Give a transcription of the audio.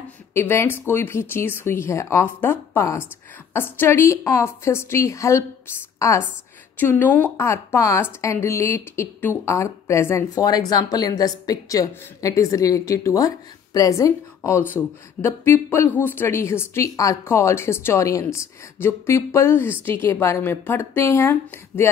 Events, कोई भी चीज हुई है, of the past. A study of history helps us to know our past and relate it to our present. For example, in this picture, it is related to our present also. The people who study history are called historians. जो people history के बारे में पढ़ते हैं, they